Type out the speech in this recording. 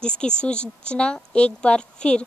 जिसकी सूचना एक बार फिर।